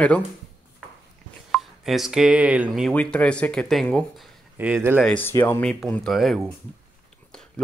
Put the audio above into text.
Primero es que el MIUI 13 que tengo es de la de Xiaomi.eu.